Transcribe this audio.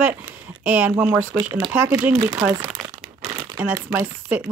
And one more squish in the packaging because, and that's my